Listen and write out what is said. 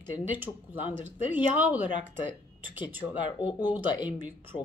Çok kullandırdıkları yağ olarak da tüketiyorlar. O da en büyük problem.